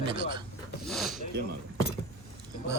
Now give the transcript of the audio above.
ને કાકા. કેમ આવે?